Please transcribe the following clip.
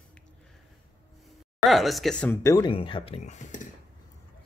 All right, let's get some building happening.